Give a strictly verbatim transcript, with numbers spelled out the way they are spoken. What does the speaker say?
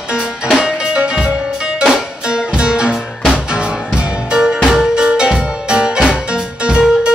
(no speech)